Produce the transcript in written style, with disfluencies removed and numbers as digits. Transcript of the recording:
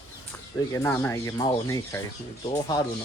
તો એ કે ના ના, એ કે માવો નહીં ખાય. તો સારું.